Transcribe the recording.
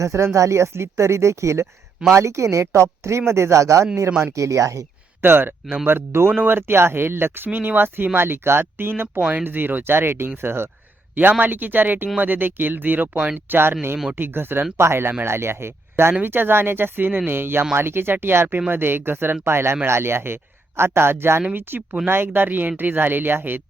घसरण झाली असली तरी देखील मालिकेने टॉप 3मध्ये जागा निर्माण केली आहे. तर नंबर 2वरती आहे लक्ष्मी निवास ही मालिका 3.0च्या रेटिंगसह. या मालिकेच्या रेटिंगमध्ये देखील 0.4ने मोठी घसरण पाहायला मिळाली आहे. जान्हवीच्या जाण्याच्या सीनने या मालिकेच्या TRPमध्ये घसरण पाहायला मिळाली आहे. आता जान्हवीची पुन्हा एकदा रिएंट्री झालेली आहे.